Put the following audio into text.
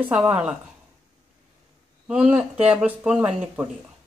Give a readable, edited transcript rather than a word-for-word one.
സവാള, 3 table spoon മല്ലിപ്പൊടി.